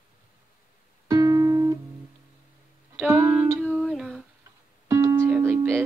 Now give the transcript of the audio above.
Don't do enough. Terribly busy.